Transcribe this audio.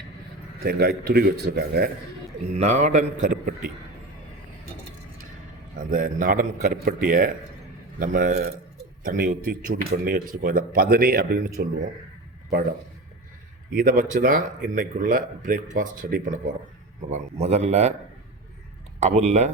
தேங்காய் துருவி வச்சுருக்காங்க. நாடன் கருப்பட்டி, அந்த நாடன் கருப்பட்டியை நம்ம தண்ணி ஊற்றி சூடி பண்ணி வச்சுருக்கோம். இதை பதனி அப்படின்னு சொல்லுவோம், பழம். இதை வச்சு தான் இன்றைக்குள்ள பிரேக்ஃபாஸ்ட் ரெடி பண்ண போகிறோம். முதல்ல அவலில்.